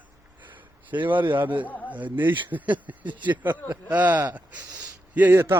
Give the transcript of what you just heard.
Şey var ya hani ne iş şey var. Ha. Ye ye tamam.